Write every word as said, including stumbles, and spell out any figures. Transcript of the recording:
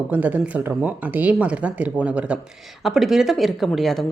உகந்ததுன்னு சொல்கிறோமோ அதே மாதிரி தான் திருவோண விரதம். அப்படி விரதம் இருக்க முடியாதவங்க.